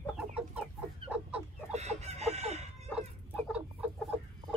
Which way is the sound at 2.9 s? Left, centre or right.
Centre.